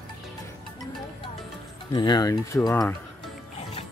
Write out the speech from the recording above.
Yeah, you sure are.